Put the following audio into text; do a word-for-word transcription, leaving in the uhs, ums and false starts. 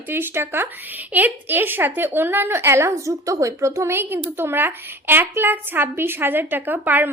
টাকা। এর এর সাথে অন্যান্য অ্যালাউন্স যুক্ত হয়ে প্রথমেই কিন্তু তোমরা এক লাখ ছাব্বিশ হাজার টাকা পার।